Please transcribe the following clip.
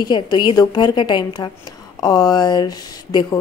ठीक है, तो ये दोपहर का टाइम था और देखो।